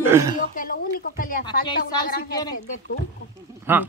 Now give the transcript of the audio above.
Digo que lo único que le falta una granja de tuco. Ah.